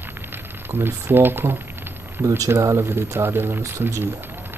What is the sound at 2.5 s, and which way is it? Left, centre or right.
Speech, right.